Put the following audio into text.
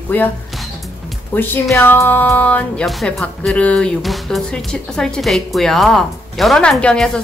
있고요. 보시면 옆에 밥그릇 유목도 설치되어 있고요. 이런 환경에서.